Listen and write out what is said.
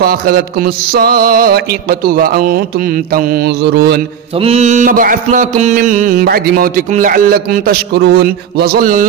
فأخذتكم الصاعقة وأنتم تنظرون ثم بعثناكم من بعد موتكم لعلكم تشكرون وظللنا.